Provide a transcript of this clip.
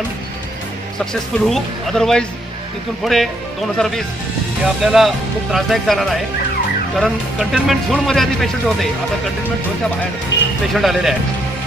Successful होऊ, otherwise तिथून पुढे 2020 हे आपल्याला खूप त्रासदायक जाणार आहे, कारण कंटेनमेंट झोनमध्ये आधी पेशंट होते, आता कंटेनमेंट झोनच्या बाहेर पेशंट आलेले आहेत.